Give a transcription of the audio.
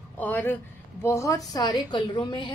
और बहुत सारे कलरों में है।